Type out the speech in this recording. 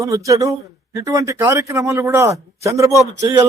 వచ్చాడు. ఇటువంటి కార్యక్రమాలు కూడా చంద్రబాబు చేయాలి.